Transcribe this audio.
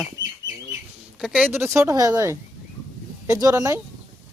কাকা, এই দুটো ছোট হয়ে যায়, এই জোড়া নাই?